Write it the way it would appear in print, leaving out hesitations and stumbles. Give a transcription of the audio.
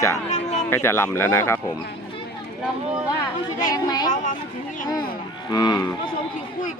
ก็จะลำแล้วนะครับผม ลองดูว่าแรงไหม อืม ผสมขี้คุย